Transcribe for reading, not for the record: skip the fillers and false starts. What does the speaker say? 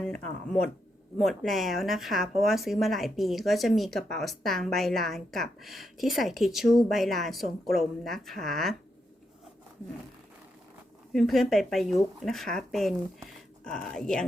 หมดแล้วนะคะ เพราะว่าซื้อมาหลายปีก็จะมีกระเป๋าสตางค์ใบลานกับที่ใส่ทิชชู่ใบลานทรงกลมนะคะ เพื่อนๆไปประยุกต์นะคะเป็น อย่าง